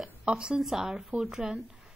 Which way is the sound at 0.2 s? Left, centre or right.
Centre.